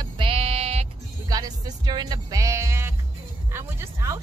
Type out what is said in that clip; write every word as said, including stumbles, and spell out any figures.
Back. We got his sister in the back, and we're just out.